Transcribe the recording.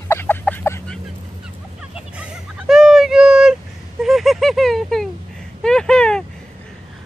Oh my god.